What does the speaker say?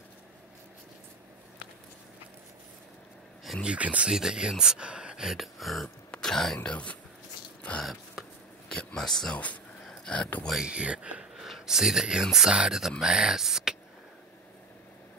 And you can see the inside, or kind of, if I get myself out of the way here. See the inside of the mask?